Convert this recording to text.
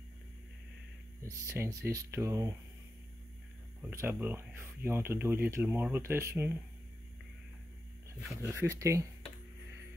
Let's change this to, for example, if you want to do a little more rotation, 350.